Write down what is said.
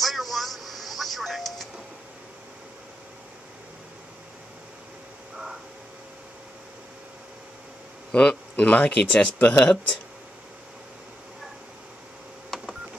Player one, what's your name? Mikey just burped.